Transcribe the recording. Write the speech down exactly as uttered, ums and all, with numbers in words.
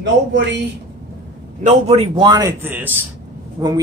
Nobody, nobody wanted this when we.